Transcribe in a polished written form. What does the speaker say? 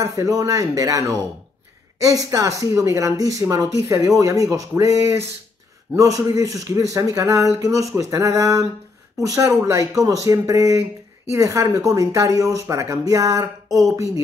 Barcelona en verano. Esta ha sido mi grandísima noticia de hoy, amigos culés. No os olvidéis suscribirse a mi canal, que no os cuesta nada, pulsar un like como siempre y dejarme comentarios para cambiar opinión.